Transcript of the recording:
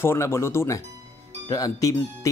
Phone là Bluetooth này. Rồi ấn tìm.